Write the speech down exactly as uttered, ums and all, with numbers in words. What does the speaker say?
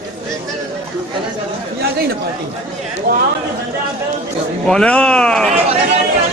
आ गई ना पार्टी। बोला।